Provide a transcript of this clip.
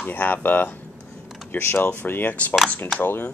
You have your shell for the Xbox controller.